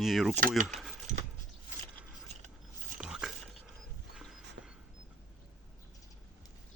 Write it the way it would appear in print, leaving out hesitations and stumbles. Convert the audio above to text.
Однією рукою. Так.